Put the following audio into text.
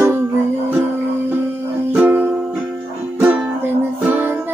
Away. Then I find